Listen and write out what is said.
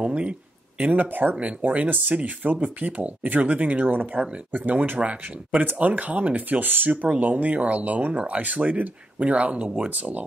Lonely in an apartment or in a city filled with people if you're living in your own apartment with no interaction. But it's uncommon to feel super lonely or alone or isolated when you're out in the woods alone.